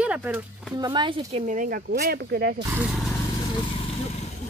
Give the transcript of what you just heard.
Pero mi mamá dice que me venga con ella porque le hace así.